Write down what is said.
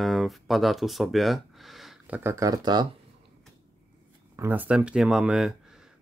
Wpada tu sobie taka karta. Następnie mamy